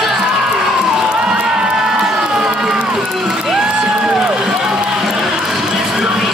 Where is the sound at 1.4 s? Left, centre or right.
Centre.